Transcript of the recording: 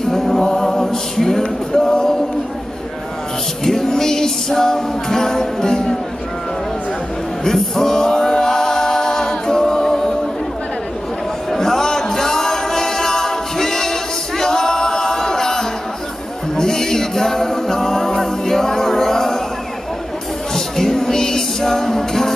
Wash your clothes. Just give me some candy before I go. My darling, I'll kiss your eyes and lay you down on your rug. Just give me some candy.